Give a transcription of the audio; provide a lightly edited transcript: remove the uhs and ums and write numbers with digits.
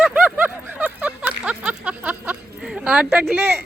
अटकले.